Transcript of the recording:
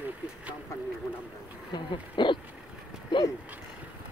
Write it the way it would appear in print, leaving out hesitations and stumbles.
3,000 นี่บ่นับได้